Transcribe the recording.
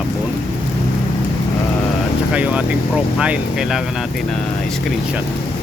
Hapon. At saka yung ating profile, kailangan natin na screenshot.